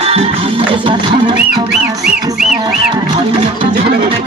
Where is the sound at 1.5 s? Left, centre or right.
Centre.